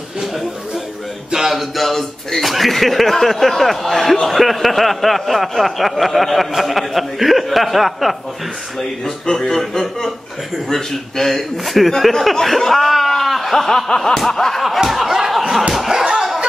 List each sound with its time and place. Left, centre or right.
1.5 s speech: centre
9.0 s speech: centre
14.9 s snicker: centre
15.9 s laughter: centre